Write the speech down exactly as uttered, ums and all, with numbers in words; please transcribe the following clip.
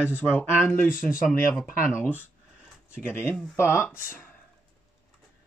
As well, and loosen some of the other panels to get it in, but.